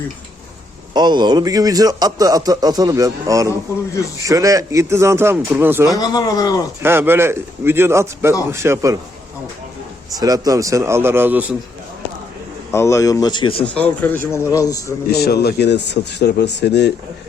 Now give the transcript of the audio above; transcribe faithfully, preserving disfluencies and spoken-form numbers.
Allah, onu bir gün videosunu at da at, atalım ya ağrımı. Onu videosu. Şöyle gittiği zaman tamam mı kurbandan sonra? Hayvanlarla beraber at. Ha böyle videonu at, ben Tamam. şey yaparım. Tamam. Selahattin abi sen Allah razı olsun. Allah yolunu açık etsin. Sağ ol kardeşim, Allah razı olsun senden. İnşallah yine satışlar yaparız. Seni.